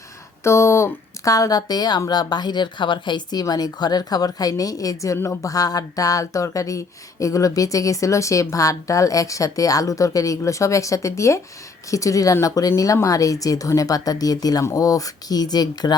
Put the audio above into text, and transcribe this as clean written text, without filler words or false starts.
তো কাল রাতে আমরা বাহিরের খাবার খাইছি, মানে ঘরের খাবার খাই নেই, এর জন্য ভাত ডাল তরকারি এগুলো বেঁচে গেছিলো। সে ভাত ডাল একসাথে আলু তরকারি এগুলো সব একসাথে দিয়ে খিচুড়ি রান্না করে নিলাম। আর এই যে ধনে পাতা দিয়ে দিলাম, ওফ কি যে।